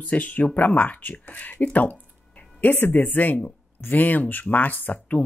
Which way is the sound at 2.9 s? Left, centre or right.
Left.